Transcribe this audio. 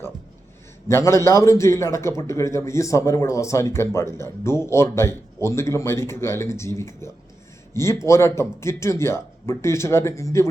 ഞങ്ങളെല്ലാവരും ജയിലിൽ അടക്കപ്പെട്ട് കഴിഞ്ഞാൽ ഈ സമരം ഇവിടെ അവസാനിക്കാൻ പാടില്ല. Do or die, ഒന്നുകിലും മരിക്കുക അല്ലെങ്കിൽ ജീവിക്കുക. ഈ പോരാട്ടം ക്വിറ്റ് ഇന്ത്യ, ബ്രിട്ടീഷുകാരൻ ഇന്ത്യ.